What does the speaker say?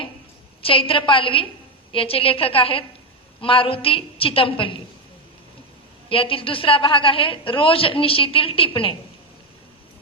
चैत्र पालवी, याचे लेखक आहेत मारुती चितमपल्ली. यातील दुसरा भाग आहे रोज निशीतील टिपणे.